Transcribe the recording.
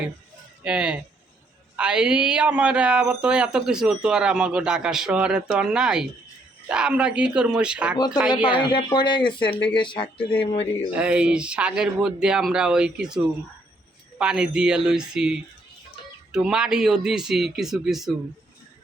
হ্যাঁ, এই আমার আবার তো এত কিছু তো আর আমাকে ঢাকা শহরে তো আর নাই, তা আমরা কি করবো শাক খাইয়া বোতলে পানিটা পড়ে গেছে, লেগে শাকটা দিয়ে মরে গেছে। এই শাকের মধ্যে আমরা ওই কিছু পানি দিয়ে লইছি, একটু মাটিও দিছি কিছু কিছু।